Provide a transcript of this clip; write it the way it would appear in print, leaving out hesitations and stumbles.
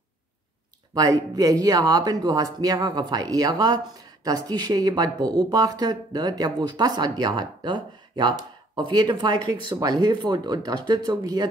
Weil wir hier haben, du hast mehrere Verehrer, dass dich hier jemand beobachtet, ne, der wohl Spaß an dir hat. Ne? Ja, auf jeden Fall kriegst du mal Hilfe und Unterstützung hier.